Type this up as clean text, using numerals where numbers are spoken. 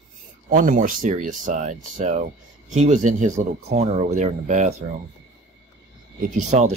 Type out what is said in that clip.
On the more serious side, so he was in his little corner over there in the bathroom. If you saw the